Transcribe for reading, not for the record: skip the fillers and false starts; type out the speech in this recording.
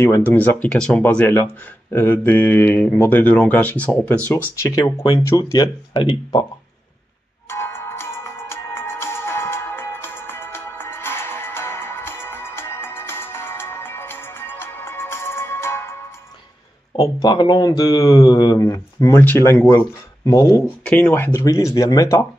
وعندهم des applications basées على des modèles de langage qui sont open source. تشيكيو Qwen 2 ديال علي بابا. En parlant de multilingual model، كاين واحد ال release ديال Meta.